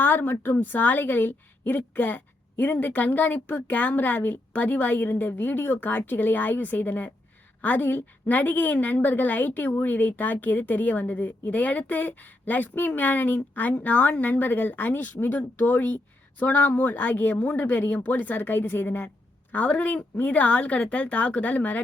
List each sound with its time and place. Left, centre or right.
0.0 s a woman's voice: left